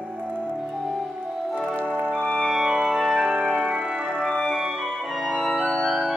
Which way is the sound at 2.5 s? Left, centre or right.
Centre.